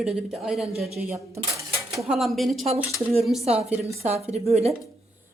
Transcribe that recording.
Şöyle de bir de ayran cacığı yaptım. Bu halam beni çalıştırıyor, misafiri misafiri böyle.